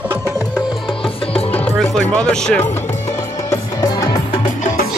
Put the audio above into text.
Earthling Mothership.